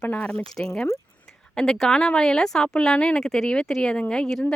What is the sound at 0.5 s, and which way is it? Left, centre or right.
Speech, centre.